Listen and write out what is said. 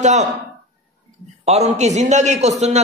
था और उनकी जिंदगी को सुन्नत।